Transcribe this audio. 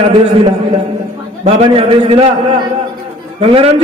आदेश दिला, बाबांनी आदेश दिला, गंगाराम.